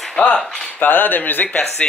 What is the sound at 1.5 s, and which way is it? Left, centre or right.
Speech, left.